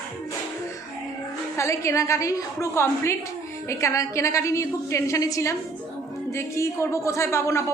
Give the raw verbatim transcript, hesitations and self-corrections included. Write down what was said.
তাহলে কেনাকাটি পুরো কমপ্লিট। এই কেনা কেনাকাটি নিয়ে খুব টেনশানে ছিলাম যে কী করব, কোথায় পাবো না পাবো।